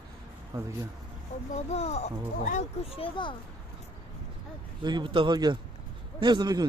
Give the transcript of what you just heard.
Hadi gel. O baba, Ha, baba. O el kuşu bak. Peki bu tarafa gel. Ne yapıyorsun peki?